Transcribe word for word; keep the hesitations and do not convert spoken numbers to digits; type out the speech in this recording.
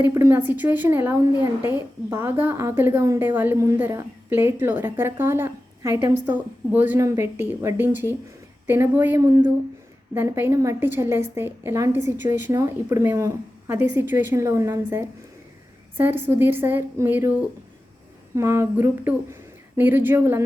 ఇప్పుడు మా సిచ్యువేషన్ ఎలా ఉంది అంటే, బాగా ఆకలిగా ఉండే వాళ్ళ ముందర ప్లేట్లో రకరకాల ఐటమ్స్తో భోజనం పెట్టి వడ్డించి తినబోయే ముందు దానిపైన మట్టి చల్లేస్తే ఎలాంటి సిచ్యువేషనో ఇప్పుడు మేము అదే సిచ్యువేషన్లో ఉన్నాం sir. Sir Sudheer sir, మీరు మా గ్రూప్ టూ నిరుద్యోగులు.